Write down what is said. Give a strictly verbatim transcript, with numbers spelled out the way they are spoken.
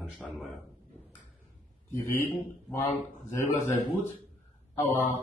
Steinmeier. Die Reden waren selber sehr gut, aber.